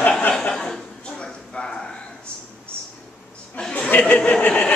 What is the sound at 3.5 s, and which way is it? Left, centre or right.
Chuckle, centre.